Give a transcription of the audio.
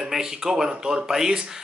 De México, bueno, en todo el país.